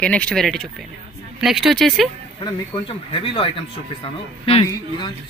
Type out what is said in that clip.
Next variety చూపించండి. Next వచ్చేసి madam, మీకు కొంచెం హెవీలో ఐటమ్స్ చూపిస్తాను. కానీ ఈరోజు.